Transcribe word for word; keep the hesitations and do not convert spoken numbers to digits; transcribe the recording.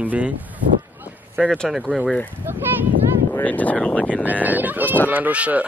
Finger turning green where? Okay. Where? Ninja Turtle looking at. What's the Orlando shit?